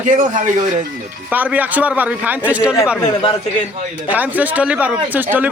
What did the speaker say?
পারবি, 100 বার পারবি। ফাইম চেষ্টা হলে পারবি। 12 সেকেন্ড। ফাইম চেষ্টা হলে পারবো, চেষ্টা হলে।